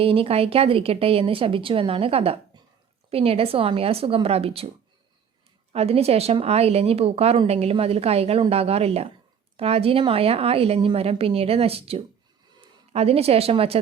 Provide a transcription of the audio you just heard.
ഇനി കായ്ക്കാതിരിക്കട്ടെ എന്ന് ശപിച്ചുവെന്നാണ് കഥ. പിന്നീട് സ്വാമിയാർ സുഖം പ്രാപിച്ചു. അതിനുശേഷം ആ ഇലഞ്ഞി പൂക്കാറുണ്ടെങ്കിലും അതിൽ കായ്കൾ ഉണ്ടാകാറില്ല. പ്രാചീനമായ ആ ഇലഞ്ഞിമരം പിന്നീട് നശിച്ചു. അതിനുശേഷം വച്ച